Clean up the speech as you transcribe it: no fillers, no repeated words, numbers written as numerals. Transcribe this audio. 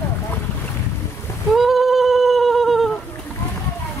Woo!